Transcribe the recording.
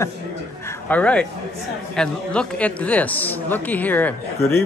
All right. And look at this. Looky here. Good evening.